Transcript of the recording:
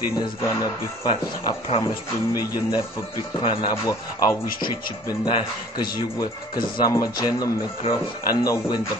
Is gonna be fine. I promise with me you'll never be crying. I will always treat you benign, cause I'm a gentleman, girl. I know when the